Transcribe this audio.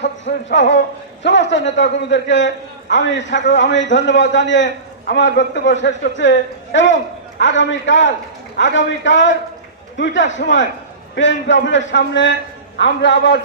সহ সমস্ত নেতাকর্মীদেরকে আমি ধন্যবাদ জানিয়ে আমার বক্তব্য শেষ করছি। এবং আগামীকাল 2টার সময় বিএনপি অফিসের সামনে আমরা আবার।